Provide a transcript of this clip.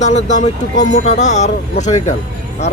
ডালের দাম একটু কম, মোটাটা আর মশারির ডাল। আর